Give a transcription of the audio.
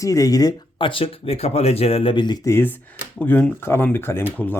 İle ilgili açık ve kapalı hecelerle birlikteyiz. Bugün kalın bir kalem kullanıyorum.